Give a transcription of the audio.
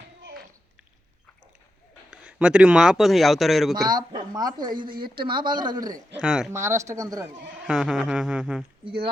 ಮತ್ತು ರೀ ಮಾಪದು ಯಾವ ಥರ ಇರ್ಬೇಕು ರೀ? ಮಾಪ್ ಮಾಪ್ ಇದು ಎಷ್ಟು ಮಾಪ್ ಆದ್ರೆ ರಗಡ್ರಿ. ಮಹಾರಾಷ್ಟ್ರಕ್ಕೆ ಅಂದ್ರ ರೀ. ಹಾಂ ಹಾಂ ಹಾಂ ಹಾಂ ಹಾಂ. ಈಗ.